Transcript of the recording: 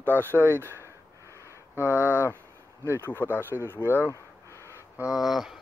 That side, nearly 2 foot that side as well.